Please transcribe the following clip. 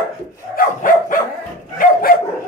(no speech)